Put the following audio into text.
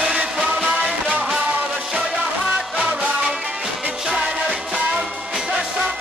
Beautiful, I know how to show your heart around. In Chinatown, there's